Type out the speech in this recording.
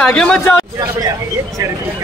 आगे मत जाओ।